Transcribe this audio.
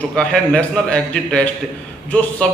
चुका है national exit test, जो सब।